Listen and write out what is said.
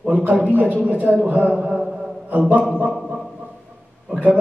والقلبية مثالها البطن. وكما